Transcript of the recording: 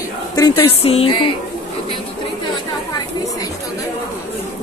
35. É, eu tenho do 38 ao 46, todas duas.